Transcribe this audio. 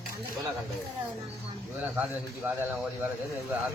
இவனா கண்டது. இவெல்லாம் காதில் சுற்றி காதெல்லாம் ஓடி வர.